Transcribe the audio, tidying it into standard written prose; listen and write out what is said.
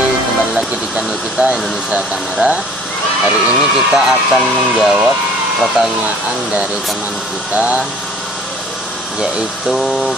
Kembali lagi di channel kita Indonesia Kamera. Hari ini kita akan menjawab pertanyaan dari teman kita, yaitu